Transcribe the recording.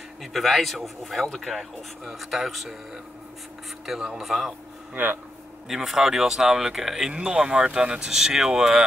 Niet bewijzen of helder krijgen of getuigen vertellen een ander verhaal. Ja. Die mevrouw die was namelijk enorm hard aan het schreeuwen.